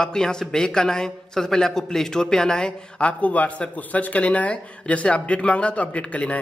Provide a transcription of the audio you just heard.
आपको यहाँ से बैक आना है। सबसे पहले आपको प्ले स्टोर पे आना है, आपको व्हाट्सएप को सर्च कर लेना है। जैसे अपडेट मांगा तो अपडेट कर लेना है।